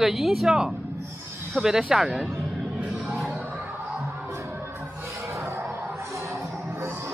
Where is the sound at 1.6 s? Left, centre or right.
Centre.